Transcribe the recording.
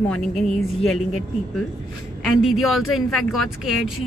Morning and he's yelling at people. And Didi also in fact got scared. She